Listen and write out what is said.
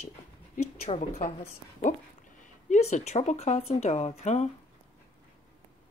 You trouble cause. Whoop. You's a trouble-causing dog, huh?